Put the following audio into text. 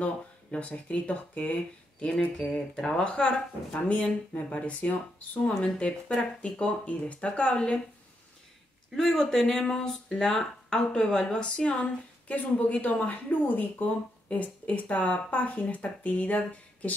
Los escritos que tiene que trabajar. También me pareció sumamente práctico y destacable. Luego tenemos la autoevaluación, que es un poquito más lúdico. Esta página, esta actividad que